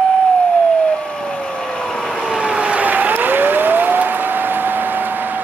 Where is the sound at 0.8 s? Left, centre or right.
Centre.